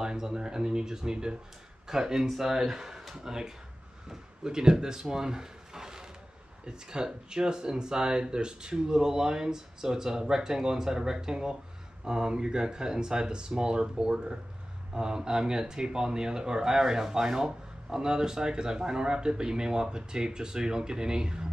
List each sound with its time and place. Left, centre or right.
0.0 s speech: centre